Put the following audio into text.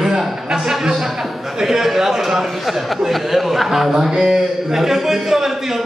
Gracias. La verdad que Es que es muy introvertido.